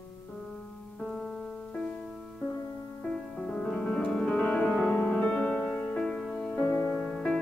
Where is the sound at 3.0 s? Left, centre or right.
Centre.